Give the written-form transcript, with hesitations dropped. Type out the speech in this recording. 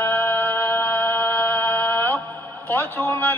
ما.